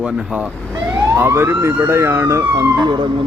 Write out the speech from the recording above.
അൻഹ അവരും ഇവിടെയാണ് അന്തിയുറങ്ങുന്നത്.